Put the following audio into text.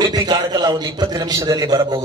ಉಡುಪಿ ಕಾರ್ಕಳ ಒಂದು 20 ನಿಮಿಷದಲ್ಲಿ ಬರಬಹುದು.